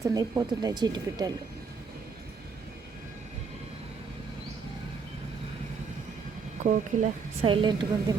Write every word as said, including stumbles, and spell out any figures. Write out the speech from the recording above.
వస్తున్నాయి, పోతున్నాయి చీటి పిట్టలు. కోకిల సైలెంట్గా ఉంది.